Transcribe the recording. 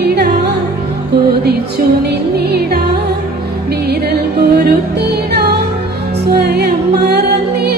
കൊതിച്ചു നിന്നിടാ, വിരൽ കൊരുത്തിടാ, സ്വയം മറന്നിടാ.